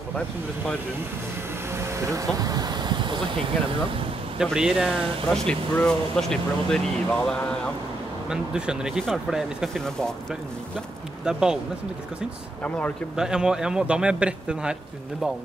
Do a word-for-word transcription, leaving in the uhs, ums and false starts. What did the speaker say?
Gaffateip som du liksom har rundt, rundt sånn. Og så henger den i den. Det blir eh, For da slipper du, da slipper du å måtte rive av deg, ja. Men du skjønner ikke, Karl, for det vi skal filme bakfra undervinkla. Det er ballene som ikke skal synes. Ja, men har du ikke Da, jeg må, jeg må, da må jeg brette den her under ballene.